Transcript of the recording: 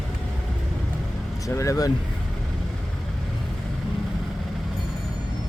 7-Eleven.